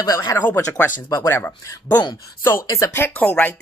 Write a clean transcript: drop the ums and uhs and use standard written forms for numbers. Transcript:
I had a whole bunch of questions, but whatever. Boom. So it's a Petco right